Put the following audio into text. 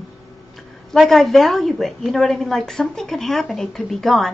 Like I value it, you know what I mean? Like something could happen, it could be gone.